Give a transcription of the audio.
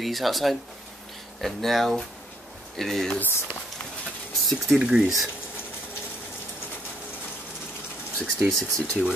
Degrees outside, and now it is 60 degrees. 60, 62,